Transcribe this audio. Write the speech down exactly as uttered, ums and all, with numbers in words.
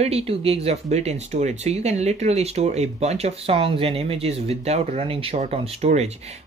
thirty-two gigs of built-in storage, so you can literally store a bunch of songs and images without running short on storage.